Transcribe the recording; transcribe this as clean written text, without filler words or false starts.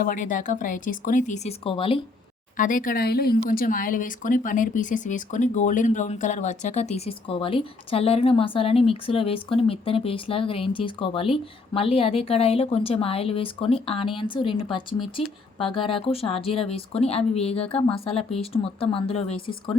పడేదాకా fry చేసుకొని తీసేసుకోవాలి. అదే కడాయిలో ఇంకొంచెం ఆయిల్ వేసుకొని పన్నీర్ పీసెస్ వేసుకొని golden brown colour వచ్చాక తీసేసుకోవాలి. చల్లారిన మసాలాని మిక్సీలో వేసుకొని మెత్తని పేస్ట్ లాగా గ్రైండ్ చేసుకోవాలి. మళ్ళీ అదే కడాయిలో కొంచెం ఆయిల్ వేసుకొని ఆనియన్స్, 2 పచ్చిమిర్చి, బగారాకు, షాజీరా వేసుకొని అవి వేగాక మసాలా పేస్ట్ మొత్తం అందులో వేసేసుకొని.